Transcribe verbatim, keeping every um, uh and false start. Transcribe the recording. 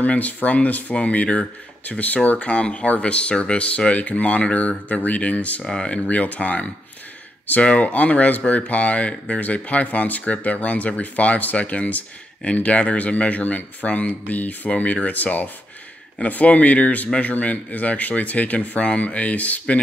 From this flow meter to the Soracom harvest service so that you can monitor the readings uh, in real time. So on the Raspberry Pi, there's a Python script that runs every five seconds and gathers a measurement from the flow meter itself. And the flow meter's measurement is actually taken from a spinning